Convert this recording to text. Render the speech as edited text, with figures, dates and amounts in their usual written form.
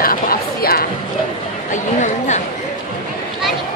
Ako aksi a. A ying na.